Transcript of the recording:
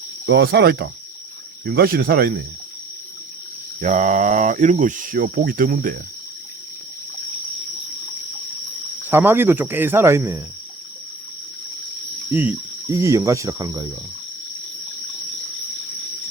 살아있다. 연가시는 살아있네. 야, 이런 거, 씨, 보기 드문데. 사마귀도 좀 꽤 살아있네. 이게 연가시라 하는 거야, 이거.